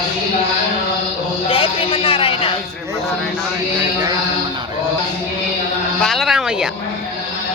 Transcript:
Jai Srimannarayana. Srimannarayana, Jai Jai Srimannarayana. Balaramaiah.